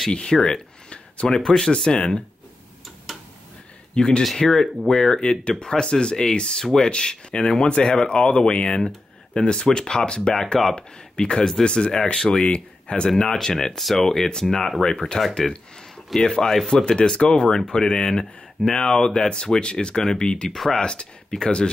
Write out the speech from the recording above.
Hear it. So when I push this in, you can just hear it where it depresses a switch, and then once I have it all the way in, then the switch pops back up because this is actually has a notch in it, so it's not write protected. If I flip the disc over and put it in, now that switch is going to be depressed because there's